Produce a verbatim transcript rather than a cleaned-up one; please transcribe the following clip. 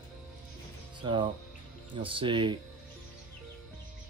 So you'll see.